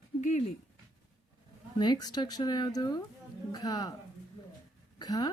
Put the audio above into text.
ಗಿಳಿ. ನೆಕ್ಸ್ಟ್ ಅಕ್ಷರ ಯಾವುದು? ಘ. ಘ.